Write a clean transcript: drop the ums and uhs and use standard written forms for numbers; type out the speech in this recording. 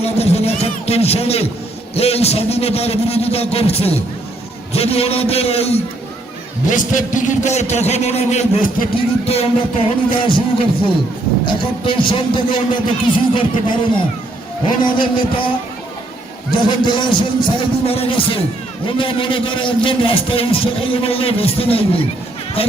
71 সনে এই স্বাধীনতার বিরোধিতা করছে। যদি ওনাদের ওই বেস্তের টিকিট দেয়, তখন ওনাদের বেস্তের টিকিট তো আমরা তখনই দেওয়া শুরু করছে। 71 সন থেকে ওনারা তো কিছুই করতে পারে না। ওনাদের নেতা যখন দেলোয়ার হোসেন সাঈদী মারা গেছে, ওনারা মনে করে একজন রাস্তায় উৎসব খাইয়ে বললে বেসতে যাইবে।